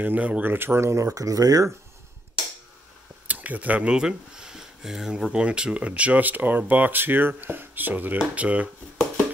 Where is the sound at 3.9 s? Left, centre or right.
Centre.